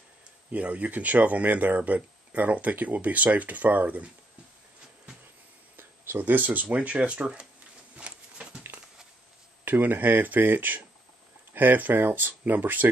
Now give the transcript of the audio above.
You know, you can shove them in there, but I don't think it will be safe to fire them. So this is Winchester 2.5 inch, half ounce, number 6.